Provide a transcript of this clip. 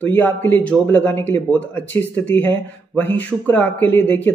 तो ये आपके लिए जॉब लगाने के लिए बहुत अच्छी स्थिति है। वहीं शुक्र आपके लिए देखिए